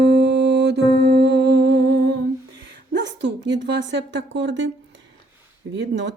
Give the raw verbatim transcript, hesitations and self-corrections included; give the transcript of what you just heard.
До. Наступні два септакорди від ноти.